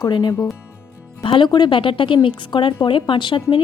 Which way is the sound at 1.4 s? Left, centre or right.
Left.